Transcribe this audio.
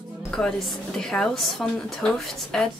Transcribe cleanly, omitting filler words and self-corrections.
Ik wou dus de chaos van het hoofd.